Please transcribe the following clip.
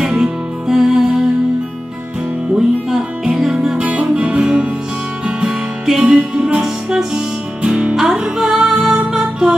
Selittää, kuinka elämä on kaunis, kevyt, raskas, arvaamaton.